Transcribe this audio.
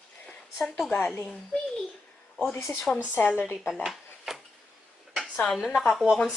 Saan to galing? Oh, this is from Celery pala. Sana nakakuha ko ng